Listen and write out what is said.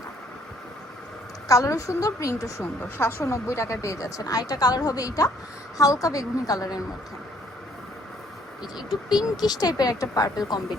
কালারও সুন্দর, প্রিন্টও সুন্দর। 790 টাকায় পেয়ে যাচ্ছেন। আরেকটা কালার হবে এটা হালকা বেগুনি কালারের মধ্যে, এই যে একটু পিঙ্কিশ টাইপের একটা পার্পল কম্বিনেশন।